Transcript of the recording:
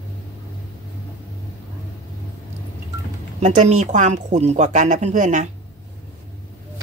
มันจะมีความขุ่นกว่ากันนะเพื่อนๆนะ